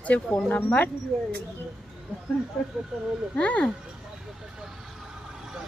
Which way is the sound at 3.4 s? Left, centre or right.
Centre.